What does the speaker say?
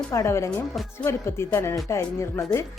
പടവലങ്ങയും കുറച്ച് വലിപ്പത്തിൽ തന്നെയാണ് കേട്ടോ അരിഞ്ഞിടുന്നത്.